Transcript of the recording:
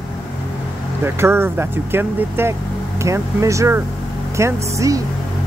The curve that you can detect, can't measure, can't see.